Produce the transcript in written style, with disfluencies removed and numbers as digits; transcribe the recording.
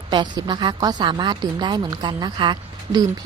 80 นะคะ ก็สามารถดื่มได้เหมือนกันนะคะ ดื่ม